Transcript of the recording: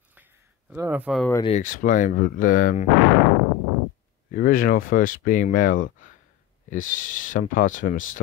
I don't know if I already explained, but the original first being male is some parts of him are still.